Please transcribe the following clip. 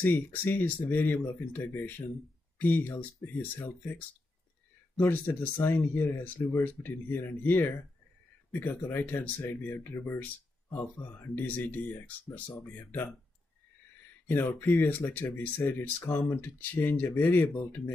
Xi is the variable of integration. P is held fixed. Notice that the sign here has reversed between here and here because the right-hand side we have to reverse alpha and dz dx. That's all we have done. In our previous lecture, we said it's common to change a variable to make